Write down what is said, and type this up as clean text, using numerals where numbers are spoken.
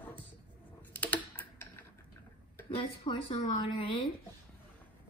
Let's pour some water in.